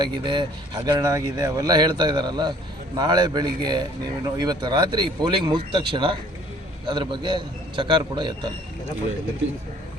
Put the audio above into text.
ಆಗಿದೆ, ಹಗರಣ ಆಗಿದೆ, ಅವೆಲ್ಲ ಹೇಳ್ತಾ ಇದ್ದಾರಲ್ಲ. ನಾಳೆ ಬೆಳಿಗ್ಗೆ ನೀವು ಇವತ್ತು ರಾತ್ರಿ ಪೋಲಿಂಗ್ ಮುಗಿದ ತಕ್ಷಣ ಅದ್ರ ಬಗ್ಗೆ ಚಕಾರ ಕೂಡ ಎತ್ತಲ್ಲ.